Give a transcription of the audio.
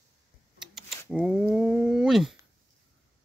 อุ้ย